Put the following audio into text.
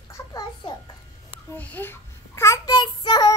Kapasuk. Kapasuk.